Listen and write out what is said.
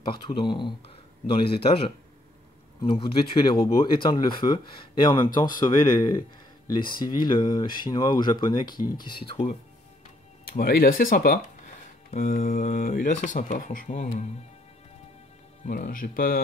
Partout dans les étages. Donc vous devez tuer les robots, éteindre le feu et en même temps sauver les civils chinois ou japonais qui s'y trouvent. Voilà, il est assez sympa. Il est assez sympa, franchement. Voilà, j'ai pas.